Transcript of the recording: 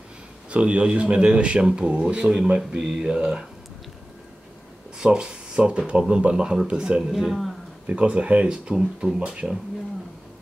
So you use medical shampoo, so it might be solve the problem, but not 100%, you see, because the hair is too much. Huh? Yeah.